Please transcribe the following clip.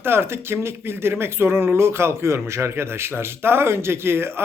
Artık kimlik bildirmek zorunluluğu kalkıyormuş arkadaşlar. Daha önceki